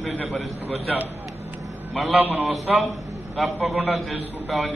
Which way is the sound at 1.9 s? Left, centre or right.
Centre.